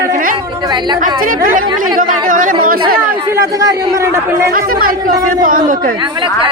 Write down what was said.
അച്ഛനെ പിള്ളേരെ മുമ്പിൽ ഈഗോ കാണിക്കുന്നത് വളരെ മോശമല്ലേ? ആവശ്യമില്ലാത്ത കാര്യം പറയണ്ട പിള്ളേർ. അച്ഛൻ മൈക്ക് ഓഫ് ചെയ്ത് പോകാൻ നോക്ക്.